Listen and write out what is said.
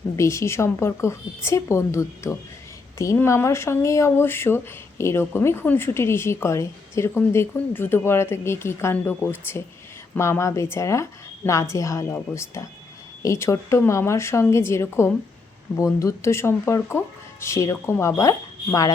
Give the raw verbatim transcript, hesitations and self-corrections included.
বেশি সম্পর্ক হচ্ছে বন্ধুত্ব। তিন মামার সঙ্গেই অবশ্য এরকমই খুনসুটি ঋষি করে। যেরকম দেখুন জুতো পরাতে গিয়ে কী কাণ্ড করছে, মামা বেচারা নাজেহাল অবস্থা। এই ছোট্ট মামার সঙ্গে যেরকম বন্ধুত্ব সম্পর্ক, সেরকম আবার মারা।